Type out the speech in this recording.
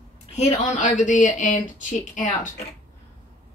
Head on over there and check out.